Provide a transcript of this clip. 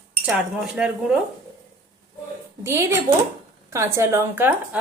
চাট মশলার গুঁড়ো, দিয়ে দেব কাঁচা লঙ্কা।